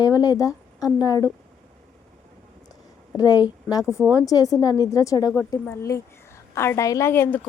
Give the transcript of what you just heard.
లేవలేదా? అన్నాడు. రేయ్, నాకు ఫోన్ చేసి నా నిద్ర చెడగొట్టి మళ్ళీ ఆ డైలాగ్ ఎందుకు?